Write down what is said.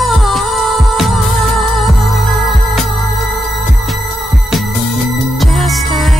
Just like.